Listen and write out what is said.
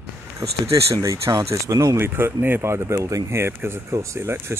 Because traditionally chargers were normally put nearby the building here because of course the electricity